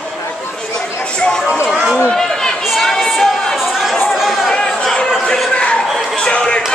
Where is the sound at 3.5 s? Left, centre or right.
Centre.